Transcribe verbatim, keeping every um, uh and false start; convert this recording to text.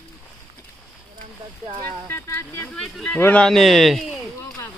हो नाणे.